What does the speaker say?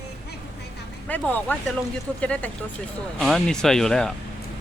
ไม่บอกว่าจะลง YouTube จะได้แต่งตัวสวย อ๋อ นี่สวยอยู่แล้ว。